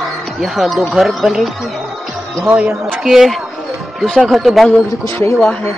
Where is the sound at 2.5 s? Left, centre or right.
Right.